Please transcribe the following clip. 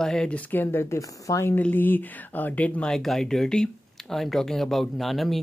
है जिसके अंदर they finally did my guy dirty. I am talking about Nanami.